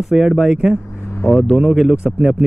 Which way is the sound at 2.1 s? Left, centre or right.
Centre.